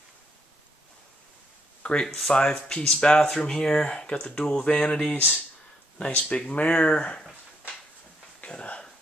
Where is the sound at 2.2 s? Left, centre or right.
Left.